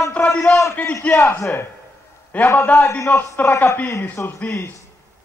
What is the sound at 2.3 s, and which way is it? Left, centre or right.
Speech, centre.